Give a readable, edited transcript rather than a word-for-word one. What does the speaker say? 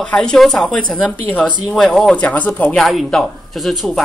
含羞草会产生闭合，是因为讲的是膨压运动，就是触发。